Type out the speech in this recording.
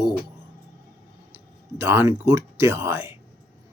দান করতে হয়।